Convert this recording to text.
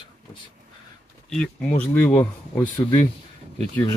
Ось. І, можливо, ось сюди, які вже.